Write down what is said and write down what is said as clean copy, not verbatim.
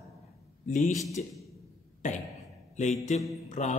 least time. Light.